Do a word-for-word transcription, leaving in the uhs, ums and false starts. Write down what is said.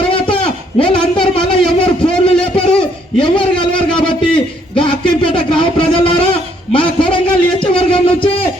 తర్వాత వాళ్ళందరూ మళ్ళీ ఎవరు ఫోన్లు లేపరు, ఎవరు కలవరు. కాబట్టి అక్కంపేట గ్రామ ప్రజలారా, మన కొడంగల్ నియోజకవర్గం నుంచి.